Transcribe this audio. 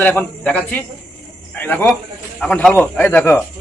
এখন দেখাচ্ছি, এই দেখো এখন ঢালবো, এই দেখো।